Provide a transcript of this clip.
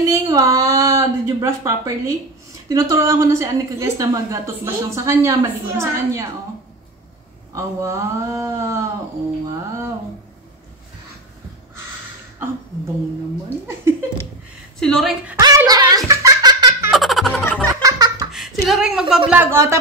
Wow! Did you brush properly? Tinuturuan ko na si Anika, guys, na mag-toothbrush lang sa kanya, maligo na sa kanya, oh. Oh, wow! Oh, wow! Ah, bong naman. Si Loreng. Ah, Loreng! Si Loreng magbablog. Oh,